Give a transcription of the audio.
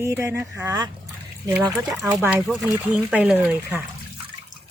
ด้วยนะคะ เดี๋ยวเราก็จะเอาใบพวกนี้ทิ้งไปเลยค่ะ